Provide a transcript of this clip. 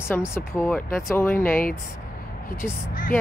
Some support. That's all he needs. He just, yeah.